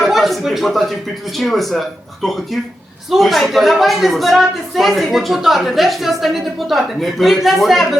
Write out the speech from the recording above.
Хочу 15 депутатів підключилися, хто хотів, той шукає Слухайте, давайте можливості. Хто не збирати сесії депутати. хоче, той Де ж всі остальні депутати? Не Ви для перетворюйте. себе.